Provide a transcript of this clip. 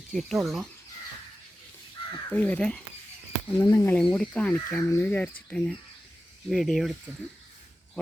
കിട്ടുള്ളൂ. അപ്പോൾ ഇവരെ ഒന്ന് നിങ്ങളെയും കൂടി കാണിക്കാമെന്ന് വിചാരിച്ചിട്ടാണ് ഞാൻ വീഡിയോ എടുത്തത്.